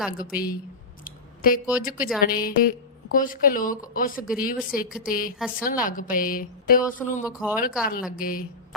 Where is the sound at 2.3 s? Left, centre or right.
Left.